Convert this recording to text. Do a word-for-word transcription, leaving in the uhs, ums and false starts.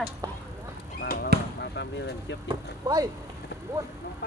បានបានប្រាំរៀលជាប់តិច បី បួន។